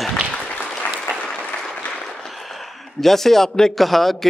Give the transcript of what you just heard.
जैसे आपने कहा कि।